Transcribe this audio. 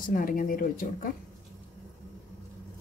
കുറച്ച് നാരങ്ങ നീര് ഒഴിച്ചു കൊടുക്കാം.